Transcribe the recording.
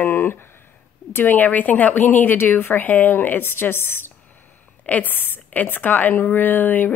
and doing everything that we need to do for him. It's just, it's gotten really,